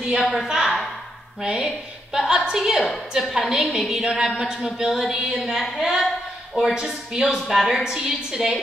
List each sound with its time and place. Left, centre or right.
0.1 s a woman's voice: centre
1.4 s a woman's voice: centre
7.4 s a woman's voice: centre